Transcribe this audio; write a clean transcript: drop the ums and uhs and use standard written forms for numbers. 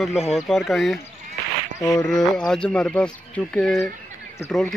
Lahore park आए हैं और आज हमारे पास चूँकि पेट्रोल की।